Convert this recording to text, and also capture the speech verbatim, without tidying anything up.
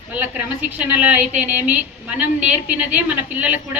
వాళ్ళ క్రమశిక్షణలో అయితేనేమి, మనం నేర్పినదే మన పిల్లలకు కూడా.